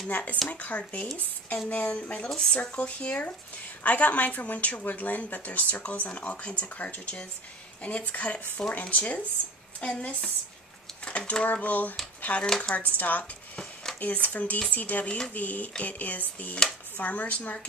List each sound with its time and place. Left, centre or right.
0.1 s a woman's voice: left
2.2 s a woman's voice: centre
11.4 s a woman's voice: left
12.4 s speech: centre
12.7 s a woman's voice: left
13.2 s a sound: centre
13.9 s a woman's voice: left